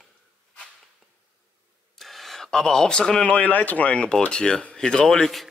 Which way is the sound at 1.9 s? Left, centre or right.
Centre.